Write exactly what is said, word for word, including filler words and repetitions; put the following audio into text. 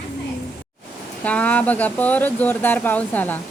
का बघा, परत जोरदार पाऊस आला.